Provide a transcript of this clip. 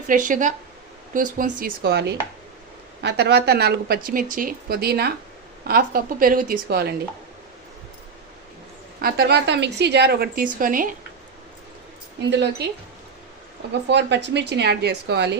ఫ్రెష్గా 2 స్పూన్స్ తీసుకోవాలి. ఆ తర్వాత 4 పచ్చిమిర్చి, పుదీనా, హాఫ్ కప్పు పెరుగు తీసుకోవాలండి. ఆ తర్వాత మిక్సీ జార్ ఒకటి తీసుకొని ఇందులోకి ఒక 4 పచ్చిమిర్చిని యాడ్ చేసుకోవాలి.